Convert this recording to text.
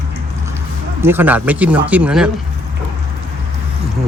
นี่ขนาดไม่จิ้มน้ำจิ้มนะเนี่ย